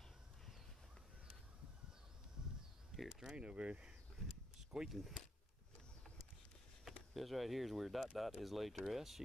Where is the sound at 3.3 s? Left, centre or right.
Right.